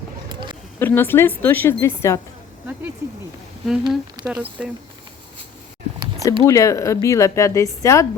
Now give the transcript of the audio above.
Чорнослив 160. На 32. Угу, зараз даю. Цибуля біла 50.